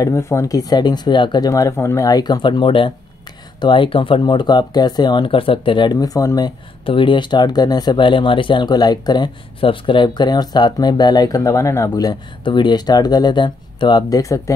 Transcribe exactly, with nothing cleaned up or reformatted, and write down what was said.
Redmi phone की settings पे जाकर जो हमारे फ़ोन में आई कंफर्ट मोड है, तो आई कंफर्ट मोड को आप कैसे ऑन कर सकते हैं रेडमी फ़ोन में। तो वीडियो स्टार्ट करने से पहले हमारे चैनल को लाइक करें, सब्सक्राइब करें और साथ में बेल आइकन दबाना ना भूलें। तो वीडियो स्टार्ट कर लेते हैं। तो आप देख सकते हैं।